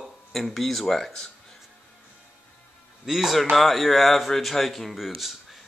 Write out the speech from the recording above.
and beeswax. These are not your average hiking boots.